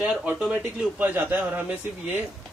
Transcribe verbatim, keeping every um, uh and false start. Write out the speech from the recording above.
Automatically ऊपर जाता है और हमें सिर्फ ये।